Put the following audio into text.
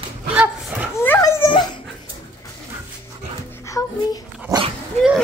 No, help me.